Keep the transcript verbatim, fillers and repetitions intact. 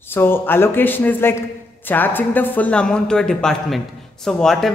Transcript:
So allocation is like charging the full amount to a department. So whatever.